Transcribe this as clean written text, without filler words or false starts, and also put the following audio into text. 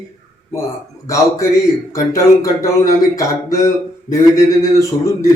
गावकरी कंटाळून कंटाळून आम्ही कागद निवेदन सोडून दिलं.